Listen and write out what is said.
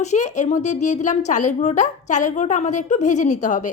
বসিয়ে এর মধ্যে দিয়ে দিলাম চালের গুঁড়োটা। চালের গুঁড়োটা আমাদের একটু ভেজে নিতে হবে।